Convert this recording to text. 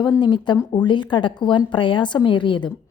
നിമിത്തം ഉള്ളിൽ കടക്കുവാൻ പ്രയാസമേറിയതും.